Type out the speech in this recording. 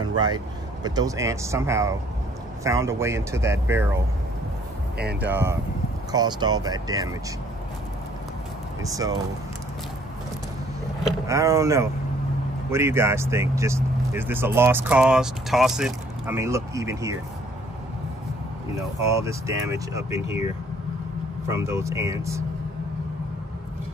Right, but those ants somehow found a way into that barrel and caused all that damage. And so I don't know. What do you guys think? Just, is this a lost cause? Toss it? I mean, look, even here, you know, all this damage up in here from those ants.